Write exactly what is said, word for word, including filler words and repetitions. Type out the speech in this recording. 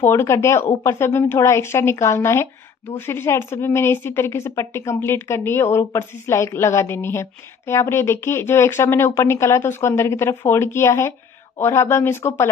Fold कर दिया, ऊपर से भी हमें थोड़ा एक्स्ट्रा निकालना है। दूसरी साइड से भी मैंने इसी तरीके से पट्टी कंप्लीट करनी है और ऊपर से सिलाई लगा देनी है। तो यहाँ पर ये देखिए जो एक्स्ट्रा मैंने ऊपर निकाला था उसको अंदर की तरफ फोल्ड किया है और अब हम इसको पलट।